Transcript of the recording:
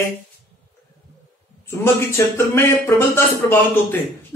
चुंबकीय क्षेत्र में प्रबलता से प्रभावित होते हैं।